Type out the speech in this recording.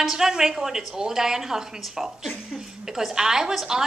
Want it on record, it's all Diane Hochman's fault. Because I was on